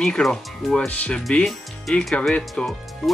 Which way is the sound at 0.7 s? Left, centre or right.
Left.